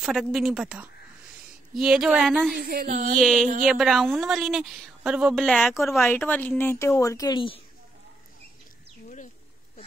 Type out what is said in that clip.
फर्क भी नहीं पता। ये जो है ना, ये ब्राउन वाली ने और वो ब्लैक और वाइट वाली ने, ते और केड़ी।